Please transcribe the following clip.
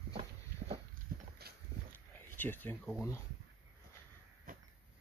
Aici este încă unul.